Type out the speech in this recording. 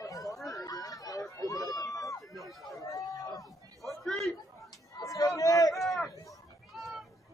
Let's go, Nick!